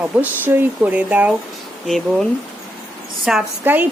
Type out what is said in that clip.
অবশ্যই করে দাও এবং সাবস্ক্রাইব।